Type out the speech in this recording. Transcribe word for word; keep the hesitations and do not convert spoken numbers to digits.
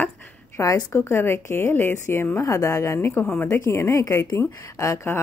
Rice cooker එකේ ලේසියෙන්ම හදාගන්නේ කොහොමද කියන එක. ඉතින් කහ.